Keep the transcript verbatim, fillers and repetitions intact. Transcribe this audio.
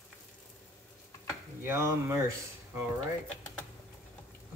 Yummers. All right.